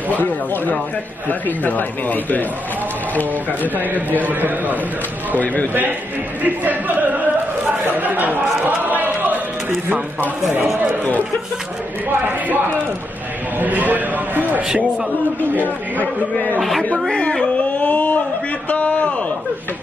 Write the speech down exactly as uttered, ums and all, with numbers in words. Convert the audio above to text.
只有两只哦，是拼的哦。哦，对。我感觉上一个 G S 看不到。我也没有 G S。第三方。哦。青色。 Hyper Rare。哦，别动。